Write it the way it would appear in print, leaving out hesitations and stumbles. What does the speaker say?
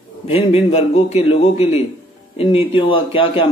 भिन्न भिन्न वर्गों के लोगों के लिए इन नीतियों का क्या क्या।